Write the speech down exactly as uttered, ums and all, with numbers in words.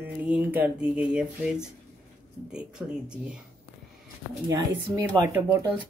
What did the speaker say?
Clean कर दी गई है फ्रिज, देख लीजिए। यहाँ इसमें वाटर बॉटल्स।